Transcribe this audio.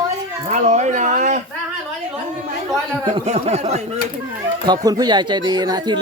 500นะ ถ้า500นี่ร้อยแล้วครับ ขอบคุณผู้ใหญ่ใจดีนะที่